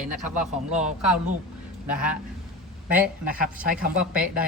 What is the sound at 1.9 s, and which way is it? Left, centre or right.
Speech, centre.